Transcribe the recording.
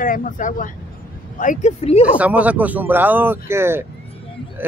Traemos agua. Ay, qué frío. Estamos acostumbrados que.